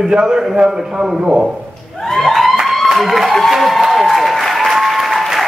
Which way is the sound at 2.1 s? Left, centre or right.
Centre.